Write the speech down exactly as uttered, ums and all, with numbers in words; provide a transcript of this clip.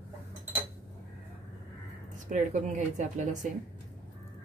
Spread करून घ्यायचं आहे आपल्याला सेम.